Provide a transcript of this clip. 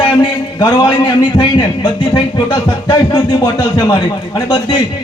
એમની ઘરવાળીની એમની થઈને બધી થઈને ટોટલ 27 દૂધની બોટલ છે મારી અને બધી.